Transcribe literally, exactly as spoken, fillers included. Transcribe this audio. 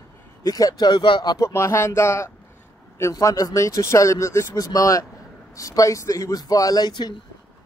He kept over. I put my hand out in front of me to show him that this was my space that he was violating.